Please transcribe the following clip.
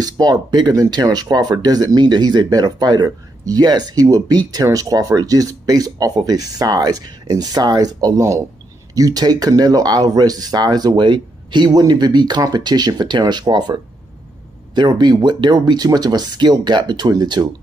Is far bigger than Terence Crawford doesn't mean that he's a better fighter. Yes, he will beat Terence Crawford just based off of his size and size alone. You take Canelo Alvarez's size away, he wouldn't even be competition for Terence Crawford. There would be too much of a skill gap between the two.